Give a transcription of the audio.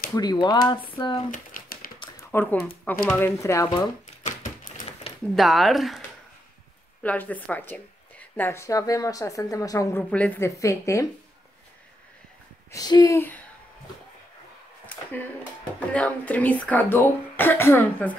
Curioasă. Oricum, acum avem treabă. Dar l-aș desface. Da, și avem așa, suntem așa un grupuleț de fete. Și ne-am trimis cadou.